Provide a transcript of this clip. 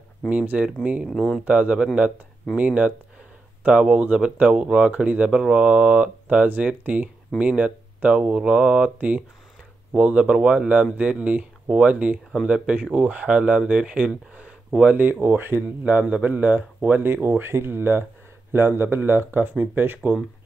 میم زیر می، نون تا زبر نت، مینت، تا واو زبر تو، را کھڑی زبر را، تا زیر تی، مینت توراتی۔ واو زبر وا، لام زیر لی، ولی، ہمزہ پیش او، حا لام زیر حل، ولی اوحل، لام زبر لا، ولی اوحل، لام زبر لا، کاف میم پیش کم۔